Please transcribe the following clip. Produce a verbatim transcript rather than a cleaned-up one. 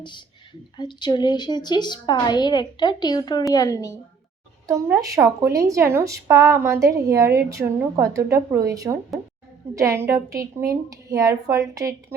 আজ চলে এসেছি স্পায়ের একটা টিউটোরিয়াল নিয়ে। তোমরা সকলেই জানো স্পা আমাদের হেয়ারের জন্য কতটা প্রয়োজন। Dandruff treatment, hair fall treatment.